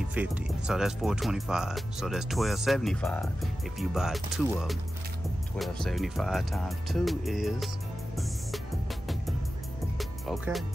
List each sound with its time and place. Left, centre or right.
0.1 s speech: centre
9.9 s music: centre